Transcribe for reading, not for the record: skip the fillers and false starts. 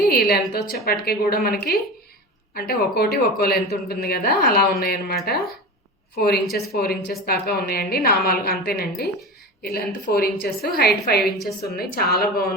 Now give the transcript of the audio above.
ఈ లెంత్ వచ్చేపటికి కూడా మనకి అంటే ఒక్కోటి ఒక్కో లెంత్ ఉంటుంది కదా, అలా ఉన్నాయన్నమాట. 4 ఇంచెస్ 4 ఇంచెస్ దాకా ఉన్నాయండి నామాలు, అంతేనండి. ఈ length 4 inches, height 5 inches ఉన్నాయి. చాలా బాగున్నాయి.